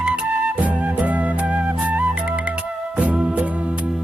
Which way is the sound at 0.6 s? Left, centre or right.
Right.